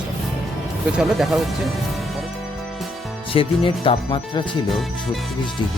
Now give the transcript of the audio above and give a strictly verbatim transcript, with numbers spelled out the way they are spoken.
তো চলো, দেখা হচ্ছে। সেদিনের তাপমাত্রা ছিল ছত্রিশ ডিগ্রি।